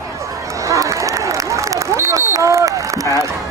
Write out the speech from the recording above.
Pat.